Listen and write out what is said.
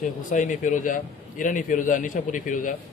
Husaini ফিরোজা, ইরানি ফিরোজা, নিশাপুরি ফিরোজা।